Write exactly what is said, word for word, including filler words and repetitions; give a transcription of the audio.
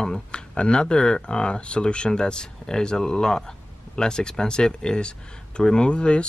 Um, another uh, solution that's is a lot less expensive is to remove this.